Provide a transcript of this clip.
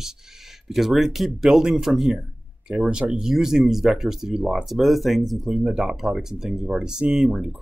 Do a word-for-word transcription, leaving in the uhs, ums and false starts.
Because we're gonna keep building from here. Okay, we're gonna start using these vectors to do lots of other things, including the dot products and things we've already seen. We're gonna do